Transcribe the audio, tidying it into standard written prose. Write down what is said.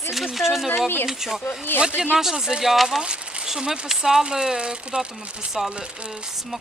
Самі нічого не робить, нічого. От є наша заява, що ми писали, куди то ми писали?